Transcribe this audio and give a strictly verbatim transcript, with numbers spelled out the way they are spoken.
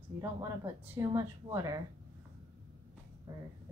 So you don't want to put too much water or